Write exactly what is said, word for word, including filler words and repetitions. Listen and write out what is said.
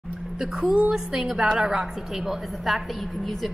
The coolest thing about our Roxy table is the fact that you can use it.